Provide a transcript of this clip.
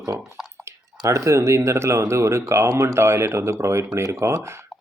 அடுத்தது வந்து இந்த இடத்துல வந்து ஒரு காமன் டாய்லெட் வந்து ப்ரொவைட் பண்ணியிருக்கோம்.